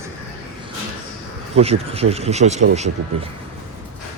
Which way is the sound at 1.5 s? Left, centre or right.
Centre.